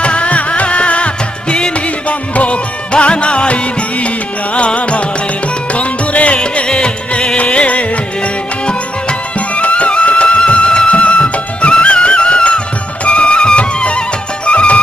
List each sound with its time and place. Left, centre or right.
0.0 s music: left
9.6 s music: left